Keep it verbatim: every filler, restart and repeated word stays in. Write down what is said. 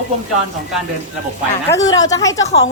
ครบวงจรของการเดินระบบไฟนะ ก็คือเราจะให้เจ้าของ